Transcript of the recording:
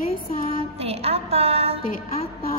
T Sat T Ata T Ata.